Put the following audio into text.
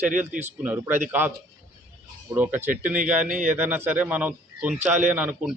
చర్యలు తీసుకున్నారు. ఇప్పుడు అది కాదు. ఇప్పుడు ఒక చెట్టుని కానీ ఏదైనా సరే మనం తుంచాలి అని అనుకుంటే.